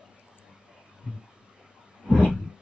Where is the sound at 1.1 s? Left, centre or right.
Centre.